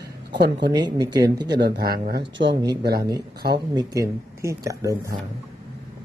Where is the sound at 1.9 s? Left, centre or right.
Right.